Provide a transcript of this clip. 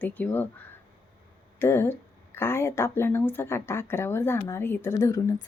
की व. तर काय आता आपला 9चा काटा 11वर जाणार हे तर धरूनच.